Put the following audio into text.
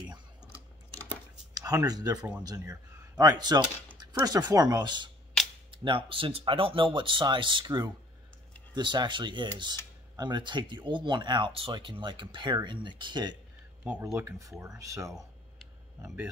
Hundreds of different ones in here. All right, so first and foremost, now since I don't know what size screw this actually is, I'm going to take the old one out so I can like compare in the kit what we're looking for. So I'm